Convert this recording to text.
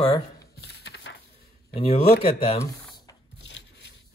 And you look at them,